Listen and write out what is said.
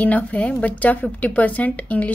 Enough है। बच्चा 50% English.